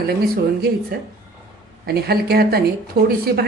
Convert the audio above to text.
मिसळून घ्यायचं आणि हलक्या हाताने थोडीशी.